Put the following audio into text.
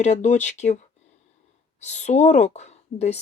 Рядочків 40 десь.